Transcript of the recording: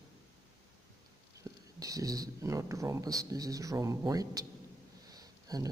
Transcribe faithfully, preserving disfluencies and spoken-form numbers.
This is not rhombus, this is rhomboid, and.